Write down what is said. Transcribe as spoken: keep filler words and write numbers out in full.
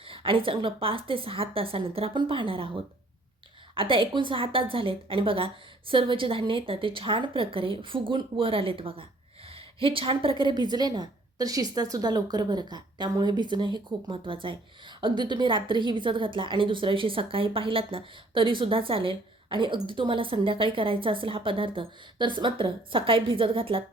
आणि चांगलं पाच ते सहा तासानंतर आपण पाहणार आहोत. आता एकूण सहा तास झालेत आणि बघा सर्व जे धान्य आहेत ना ते छान प्रकारे फुगून वर आलेत बघा. हे छान प्रकारे भिजले ना तर शिजतातसुद्धा लवकर बरं का, त्यामुळे भिजणं हे खूप महत्त्वाचं आहे. अगदी तुम्ही रात्रीही भिजत घातला आणि दुसऱ्या दिवशी सकाळी पाहिलात ना तरीसुद्धा चालेल. आणि अगदी तुम्हाला संध्याकाळी करायचा असेल हा पदार्थ तर मात्र सकाळी भिजत घातलात.